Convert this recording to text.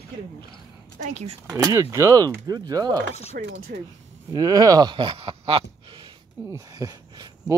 Get in here. Thank you. There you go. Good job. That's a pretty one too. Yeah.